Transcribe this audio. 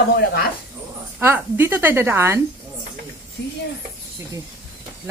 Ah, dito tayo dadaan? Sige. Sige.